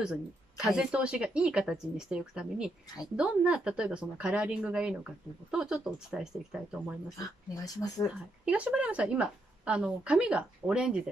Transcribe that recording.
ーズに風通しがいい形にしていくために、どんな例えばそのカラーリングがいいのかということをちょっとお伝えしていきたいと思います。お願いします。はい、東村山さん、今髪がオレンジで。